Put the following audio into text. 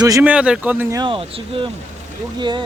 조심해야 될 거는요. 지금 여기에.